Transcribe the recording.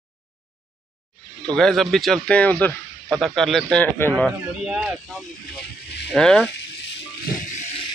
तो गैस अब भी चलते हैं उधर, पता कर लेते हैं कहीं माल हैं।